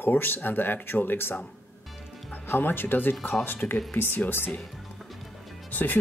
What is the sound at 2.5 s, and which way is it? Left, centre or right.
Speech, left.